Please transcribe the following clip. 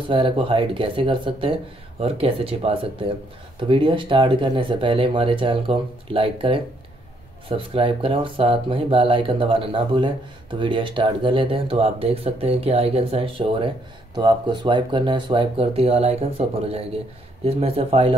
वगैरह को हाइड कैसे कर सकते हैं और कैसे छिपा सकते हैं। तो वीडियो स्टार्ट करने से पहले हमारे चैनल को लाइक करें, सब्सक्राइब करें और साथ में ही बेल आइकन दबाना ना भूलें। तो वीडियो स्टार्ट कर लेते हैं। तो आप देख सकते हैं कि आइकन्स हैं, शोर है, तो आपको स्वाइप करना है। स्वाइप करते ही all icon open हो जाएंगे, जिसमें से फाइल।